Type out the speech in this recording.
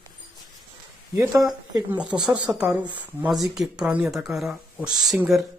ये था एक मुख्तसर सा तारुफ माजी की एक पुरानी अदाकारा और सिंगर।